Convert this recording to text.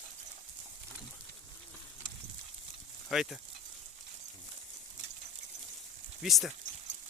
Гайте. Віста.